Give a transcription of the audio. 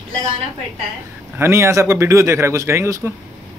लगाना पड़ता है। हनी यहाँ से आपका वीडियो देख रहा है, कुछ कहेंगे उसको?